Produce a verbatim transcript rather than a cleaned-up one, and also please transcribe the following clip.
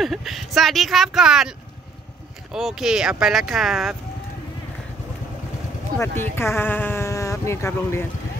สวัสดีครับก่อน โอเค เอาไปแล้วครับ สวัสดีครับนี่ครับโรงเรียน